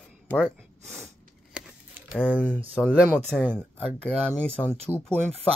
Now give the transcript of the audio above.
Right? And some lemon tint. I got me some 2.5.